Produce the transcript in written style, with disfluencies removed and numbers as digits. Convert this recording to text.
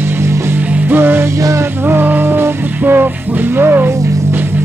Bringing home the buffalo.